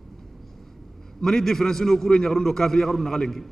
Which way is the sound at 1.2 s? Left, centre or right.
Centre.